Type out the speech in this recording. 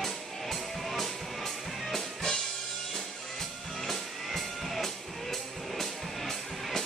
(no speech)